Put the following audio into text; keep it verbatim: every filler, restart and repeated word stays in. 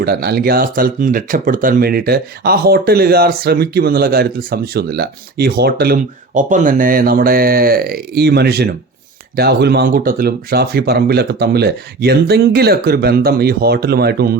വിടാൻ അല്ലെങ്കിൽ ആ സ്ഥലത്ത് നിന്ന് രക്ഷപ്പെടുത്താൻ വേണ്ടിയിട്ട് ആ ഹോട്ടലുകാർ ശ്രമിക്കുമെന്നുള്ള കാര്യത്തിൽ സംശയമൊന്നുമില്ല. ഈ ഹോട്ടലും ഒപ്പം തന്നെ നമ്മുടെ ഈ മനുഷ്യനും രാഹുൽ മാങ്കൂട്ടത്തിലും ഷാഫി പറമ്പിലൊക്കെ തമ്മിൽ എന്തെങ്കിലുമൊക്കെ ഒരു ബന്ധം ഈ ഹോട്ടലുമായിട്ട്.